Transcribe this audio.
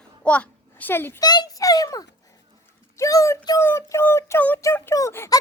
О, ще ліпше. Танцюємо. Чу-чу-чу-чу-чу-чу.